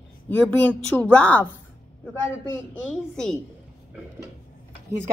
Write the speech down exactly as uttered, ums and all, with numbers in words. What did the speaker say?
You're being too rough. You gotta be easy. He's got.